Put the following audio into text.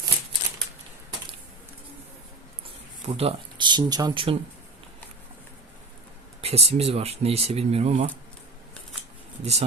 Burada Çin Çan Çun pesimiz var. Neyse bilmiyorum ama. Lisans.